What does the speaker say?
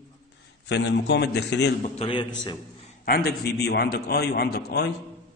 فإن المقاومة الداخلية للبطارية تساوي، عندك VB وعندك I وعندك I.